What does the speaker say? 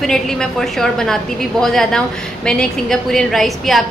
Definitely मैं for sure बनाती भी बहुत ज़्यादा हूँ। मैंने एक सिंगापुरियन राइस भी आप।